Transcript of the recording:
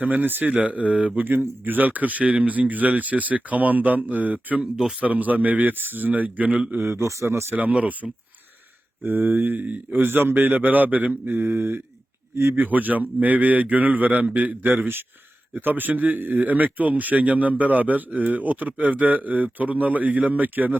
Temennisiyle bugün güzel Kırşehir'imizin güzel ilçesi Kaman'dan tüm dostlarımıza, meyve yetiştiricine, gönül dostlarına selamlar olsun. Özcan Bey'le beraberim. İyi bir hocam, meyveye gönül veren bir derviş. Tabii şimdi emekli olmuş yengemle beraber oturup evde torunlarla ilgilenmek yerine